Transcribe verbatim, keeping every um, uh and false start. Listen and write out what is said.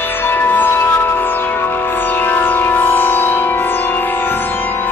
(no speech)